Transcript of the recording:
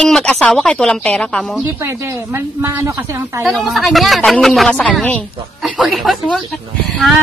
Mag-asawa kahit walang pera ka mo. Hindi pwede. Maano kasi ang tayo. Tanong mo sa kanya. Tanungin mo nga sa kanya eh. Ah.